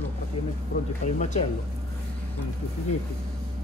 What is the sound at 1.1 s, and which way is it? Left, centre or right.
Speech, left.